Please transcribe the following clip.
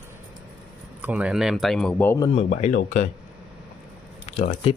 Con này anh em tay 14 đến 17 là ok. Rồi tiếp.